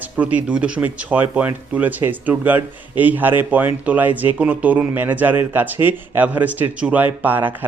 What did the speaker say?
প্রতি 2.6 পয়েন্ট তুলেছে স্টুটগার্ট। এই হারে পয়েন্ট তোলায় যে কোনো তরুণ ম্যানেজারের কাছে এভারেস্টের চূড়ায় পা রাখার।